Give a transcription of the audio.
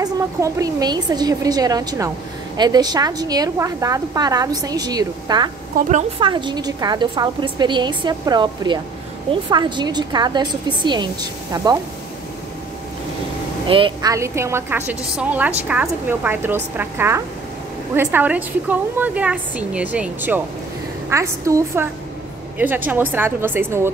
Uma compra imensa de refrigerante, não. É deixar dinheiro guardado, parado, sem giro, tá? Compra um fardinho de cada, eu falo por experiência própria. Um fardinho de cada é suficiente, tá bom? Ali tem uma caixa de som lá de casa que meu pai trouxe pra cá. O restaurante ficou uma gracinha, gente, ó. A estufa, eu já tinha mostrado pra vocês no outro.